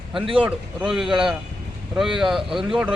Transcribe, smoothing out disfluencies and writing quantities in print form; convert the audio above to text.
Handigodu.